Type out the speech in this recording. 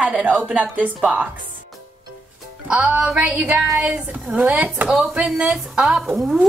Ahead and open up this box. All right, you guys, let's open this up.